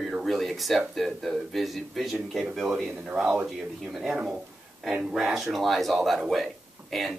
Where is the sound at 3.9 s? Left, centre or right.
Centre.